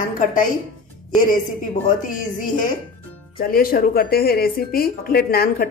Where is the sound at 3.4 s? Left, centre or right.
Left.